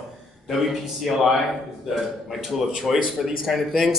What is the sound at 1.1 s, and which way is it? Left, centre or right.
Speech, centre.